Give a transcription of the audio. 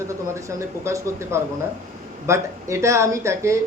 তোমাদের সামনে প্রকাশ করতে পারবো না, বাট এটা আমি তাকে।